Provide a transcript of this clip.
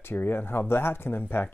And how that can impact